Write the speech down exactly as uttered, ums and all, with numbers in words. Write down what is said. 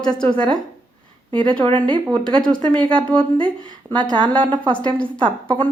వచ్చేసి చూసారా, మీరే చూడండి. పూర్తిగా చూస్తే మీకు అర్థమవుతుంది. నా ఛానల్ ఎవరన్నా ఫస్ట్ టైం చూస్తే తప్పకుండా.